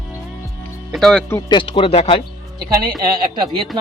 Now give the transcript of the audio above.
এটাও একটু টেস্ট করে দেখাই। এখানে একটা ভিয়েতনাম।